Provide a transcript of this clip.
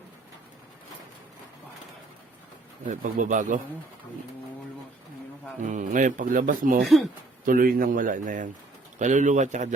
Eh, pagbabago. Medyo lumabas yung sa akin. Ngayon, paglabas mo, tuloy nang wala na yan. Kaluluwa tsaka.